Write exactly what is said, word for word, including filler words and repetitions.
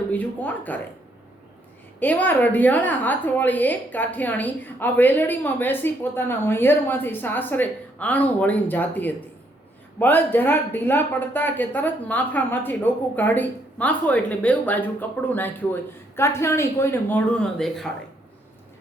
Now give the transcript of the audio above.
બીજું કોણ કરે? એવા રઢિયાળા હાથવાળી એક કાઠિયાણી આ વેલડીમાં બેસી પોતાના મૈયરમાંથી સાસરે આણું વળીને જાતી હતી. બળદ જરાક ઢીલા પડતા કે તરત માફામાંથી ડોકું કાઢી, માફો એટલે બેઉ બાજુ કપડું નાખ્યું હોય, કાઠિયાણી કોઈને મોઢું ન દેખાડે.